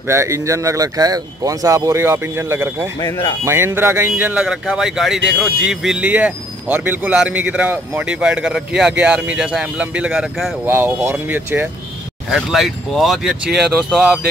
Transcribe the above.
Engine लग रखा है। कौन सा आप बोल रहे हो आप इंजन लग रखा है? महिंद्रा। महिंद्रा का इंजन लग रखा है भाई। गाड़ी देख रहे हो, जीप बिल्ली है और बिल्कुल आर्मी की तरह मॉडिफाइड कर रखी है। आगे आर्मी जैसा एम्बलम भी लगा रखा है। वाह, हॉर्न भी अच्छे है, हेडलाइट बहुत ही अच्छी है दोस्तों। आप।